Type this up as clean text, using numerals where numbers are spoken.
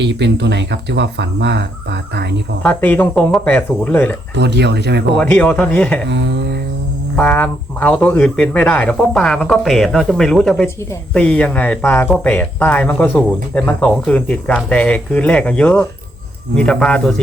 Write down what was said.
ตีเป็นตัวไหนครับที่ว่าฝันว่าปลาตายนี่พ่อ ถ้าตีตรงๆก็80เลยแหละ ตัวเดียวเลยใช่ไหมพ่อ ตัวเดียวเท่านี้แหละ อ๋อ ปลาเอาตัวอื่นเป็นไม่ได้หรอกเพราะปลามันก็แปดเนาะจะไม่รู้จะไป สีแดง ตียังไงปลาก็แปดตายมันก็ศูนย์แต่มันสองคืนติดกันแต่คืนแรกก็เยอะ มีแต่ปลาตัวสี